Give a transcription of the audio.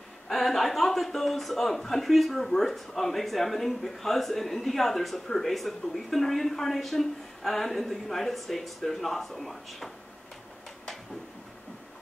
And I thought that those countries were worth examining because in India there's a pervasive belief in reincarnation, and in the United States there's not so much.